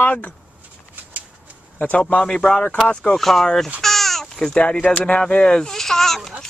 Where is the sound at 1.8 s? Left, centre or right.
Left.